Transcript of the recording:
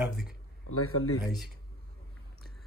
يحفظك. الله يخليك. عايشك.